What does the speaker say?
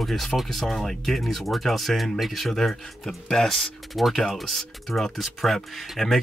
Focus on like getting these workouts in, making sure they're the best workouts throughout this prep, and making